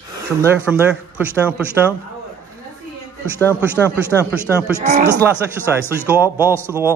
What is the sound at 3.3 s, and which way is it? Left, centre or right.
A man's voice, centre.